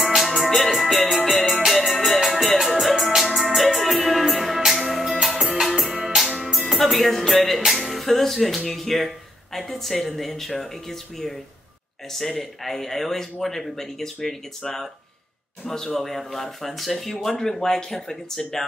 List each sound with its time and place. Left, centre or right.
0.0 s music: centre
6.8 s speech: centre